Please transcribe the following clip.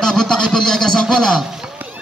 Napunta kay Villegas ang bola.